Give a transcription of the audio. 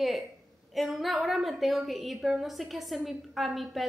En una hora me tengo que ir, pero no sé qué hacer a mi pelo.